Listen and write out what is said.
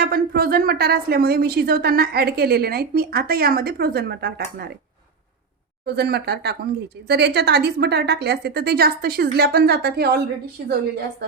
आपण फ्रोझन मटार असल्यामुळे मी शिजवताना ॲड केलेले नाहीत. मी आता यामध्ये फ्रोझन मटार टाकणार आहे. फ्रोझन मटार टाकून घ्यायचे. जर याच्यात आधीच मटार टाकले असते तर ते जास्त शिजल्या पण जातात, हे ऑलरेडी शिजवलेले असतात.